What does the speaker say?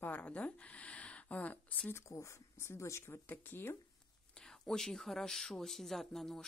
Пара, да, следков. Следочки вот такие. Очень хорошо сидят на ножке.